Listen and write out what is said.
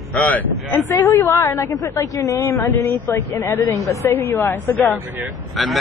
Hi. And say who you are, and I can put like your name underneath like in editing, but say who you are. So go. Over here. I'm